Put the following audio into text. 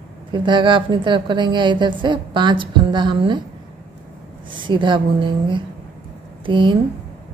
फिर धागा अपनी तरफ करेंगे, इधर से 5 फंदा हमने सीधा बुनेंगे, 3।